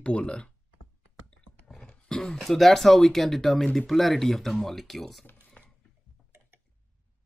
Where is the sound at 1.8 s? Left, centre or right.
Centre.